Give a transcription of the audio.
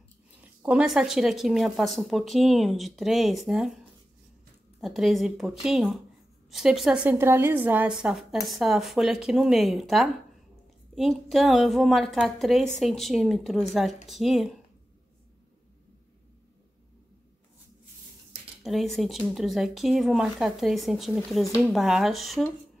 Como essa tira aqui minha passa um pouquinho de 3, né? Dá 3 e pouquinho. Você precisa centralizar essa folha aqui no meio, tá? Então, eu vou marcar 3 centímetros aqui. 3 centímetros aqui, vou marcar 3 centímetros embaixo.